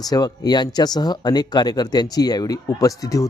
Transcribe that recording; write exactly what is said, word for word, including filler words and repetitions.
सेवक यांच्यासह अनेक कार्यकर्त्यांची यावेळी उपस्थिती होती.